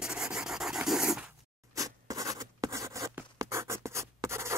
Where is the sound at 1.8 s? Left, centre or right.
Right.